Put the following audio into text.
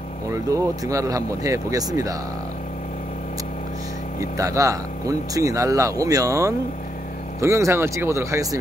오늘도 등화를 한번 해 보겠습니다. 이따가 곤충이 날라오면 동영상을 찍어보도록 하겠습니다.